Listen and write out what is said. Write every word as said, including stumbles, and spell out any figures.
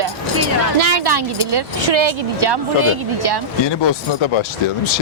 Nereden gidilir? Şuraya gideceğim, buraya Tabii. gideceğim. Yenibosna'da başlayalım.